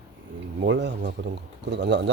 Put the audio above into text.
몰라요, 나 그런 거. 그러니까.